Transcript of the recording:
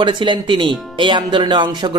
করেছিলেন তিনি। এই আন্দোলনে অংশগ্রহণ।